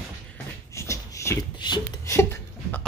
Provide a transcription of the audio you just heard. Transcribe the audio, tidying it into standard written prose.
Shit, shit, shit.